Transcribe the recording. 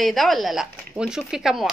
ده ولا لا، ونشوف فيه كام واحدة.